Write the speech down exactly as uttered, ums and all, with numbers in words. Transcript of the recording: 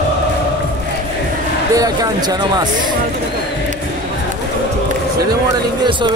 De la cancha nomás. Se demora el ingreso.